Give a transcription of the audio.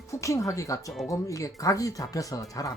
후킹하기가 조금 이게 각이 잡혀서 잘 안.